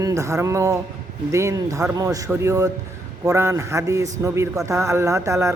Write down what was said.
দিন, ধর্ম, শরীয়ত, কোরআন, হাদিস, নবীর কথা, আল্লাহ তাআলার।